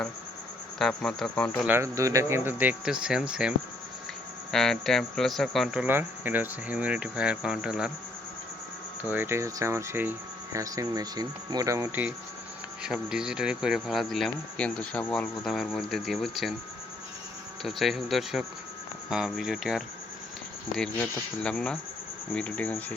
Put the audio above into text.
তাপমাত্রা কন্ট্রোলার, দুইটা কিন্তু দেখতে same same. Temperature controller, এটা হচ্ছে হিউমিডিফায়ার কন্ট্রোলার। তো এটাই হচ্ছে আমার সেই হ্যাচিং মেশিন। মোটামুটি সব ডিজিটালি করে ফেলা দিলাম, কিন্তু সব অল্প দামের মধ্যে দিয়ে, বুঝছেন। তো যাই হোক দর্শক, ভিডিওটি আর দীর্ঘত করলাম না, ভিডিওটি এখানে শেষ।